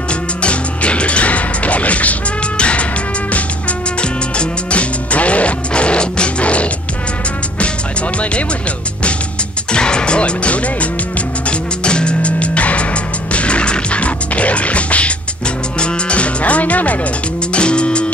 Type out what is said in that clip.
Bollocks. No, no, no. I thought my name was No. Boy with no name. But now I know my name.